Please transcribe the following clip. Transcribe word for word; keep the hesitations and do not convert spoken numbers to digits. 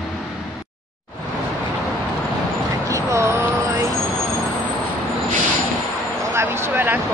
Aquí voy. Con habichuelas.